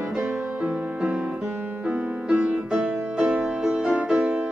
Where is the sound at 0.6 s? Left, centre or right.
Centre.